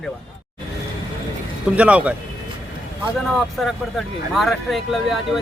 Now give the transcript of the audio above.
धन्यवाद. तुमचं नाव काय? माझं नाव अफसर अकबर तडवी, महाराष्ट्र एकलव्य आदिवासी.